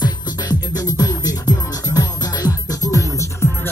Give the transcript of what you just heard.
And then we prove it. Young and hard, got a lot to prove. I got